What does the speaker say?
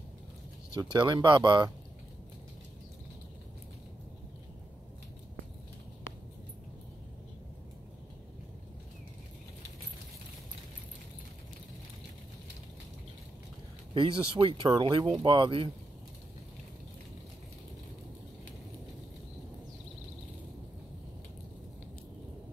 So tell him bye-bye. He's a sweet turtle. He won't bother you.